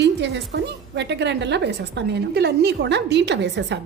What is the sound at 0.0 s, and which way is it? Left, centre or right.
A woman's voice, right.